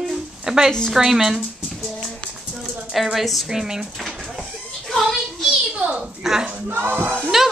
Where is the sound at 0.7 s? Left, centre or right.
Centre.